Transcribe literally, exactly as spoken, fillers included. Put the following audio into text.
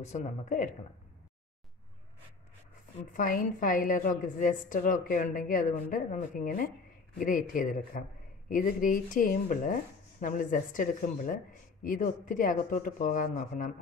ജ്യൂസും നമുക്ക് എടുക്കണം. ഫൈൻ ഫൈലറോ സെസ്റ്ററോ ഒക്കെ ഉണ്ടെങ്കിൽ അതുകൊണ്ട് നമുക്കിങ്ങനെ ഗ്രേറ്റ് ചെയ്തെടുക്കാം. ഇത് ഗ്രേറ്റ് ചെയ്യുമ്പോൾ നമ്മൾ ജസ്റ്റ് എടുക്കുമ്പോൾ ഇത് ഒത്തിരി അകത്തോട്ട് പോകാൻ നോക്കണം.